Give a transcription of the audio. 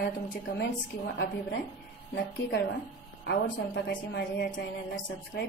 मला तुमचे कमेंट्स किंवा अभिप्राय नक्की कळवा. आवड स्वयंपाकाची माझ्या या चॅनलला सबस्क्राईब.